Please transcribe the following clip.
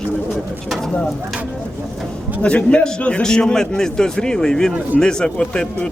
Не буде качатися. Да. Значить, мед дозрілий. Якщо мед не дозрілий, він не за от.